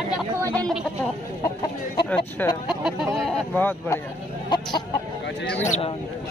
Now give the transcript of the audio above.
देखो वजन भी। अच्छा, बहुत बढ़िया।